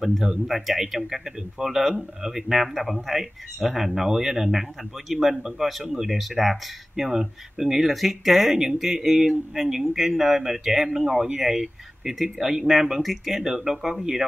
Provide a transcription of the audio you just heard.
Bình thường chúng ta chạy trong các cái đường phố lớn ở Việt Nam, chúng ta vẫn thấy ở Hà Nội, ở Đà Nẵng, Thành phố Hồ Chí Minh vẫn có số người đèo xe đạp. Nhưng mà tôi nghĩ là thiết kế những cái yên, những cái nơi mà trẻ em nó ngồi như vậy thì ở Việt Nam vẫn thiết kế được, đâu có cái gì đâu.